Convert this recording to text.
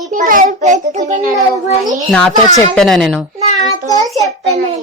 పెట్టుకుని నడవమని నాతో చెప్పెను నేను. నాతో చెప్పెను.